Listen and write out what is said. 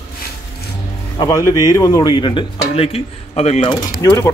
അപ്പോൾ അതിൽ വേര് വന്ന് തുടങ്ങിയിട്ടുണ്ട്. അതിലേക്ക് അതെല്ലാം ഇനി ഒരു